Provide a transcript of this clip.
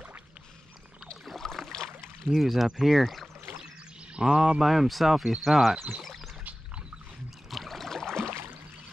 He was up here all by himself, he thought.